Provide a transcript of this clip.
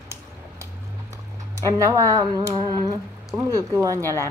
Em nấu bún riêu cua nhà làm.